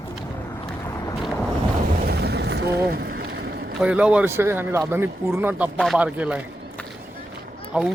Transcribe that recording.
So पहिलं वर्ष आहे आणि दादांनी पूर्ण टप्पा पार केलाय.